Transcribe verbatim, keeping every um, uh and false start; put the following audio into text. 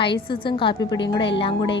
സ്പൈസസും കാപ്പിപ്പൊടിയും കൂടെ എല്ലാം കൂടെ.